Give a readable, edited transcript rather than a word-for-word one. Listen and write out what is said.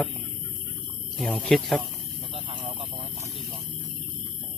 นี่ของคิดครับ แล้วก็ทางเราก็ประมาณ3-4ดวง